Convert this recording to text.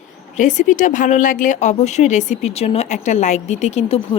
রেসিপিটা ভালো লাগলে অবশ্যই রেসিপির জন্য একটা লাইক দিতে কিন্তু ভুল।